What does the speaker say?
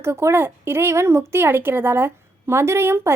கூட இறைவன் முக்தி அளிக்கிறதால மதுரையும்.